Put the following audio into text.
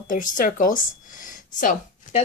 They're circles. So